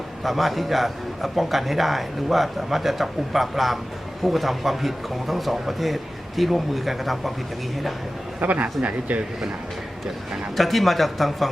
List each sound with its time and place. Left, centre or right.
0.2 s a man's voice: centre
8.4 s speech: right
10.6 s a man's voice: centre